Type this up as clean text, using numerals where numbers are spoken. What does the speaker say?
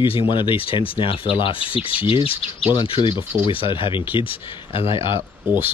Using one of these tents now for the last 6 years, well and truly before we started having kids, and they are awesome.